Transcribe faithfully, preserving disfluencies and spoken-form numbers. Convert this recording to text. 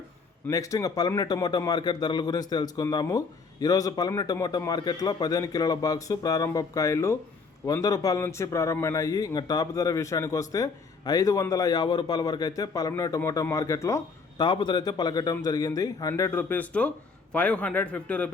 Next ఇంకా Palamaner tomato market ధరల గురించి తెలుసుకుందాము. ఈరోజు పలమనేరు టమోటా మార్కెట్లో పదిహేను కిలోల బాక్సు ప్రారంభ కాయలు వంద రూపాయల నుంచి ప్రారంభమైనాయి. ఇంకా టాప్ ధర విషయానికి వస్తే ఐదు వందల యాభై రూపాయల వరకు అయితే పలమనేరు టమోటా మార్కెట్లో టాప్ ధర అయితే పలకటం జరిగింది. Hundred rupees to five hundred fifty rupees.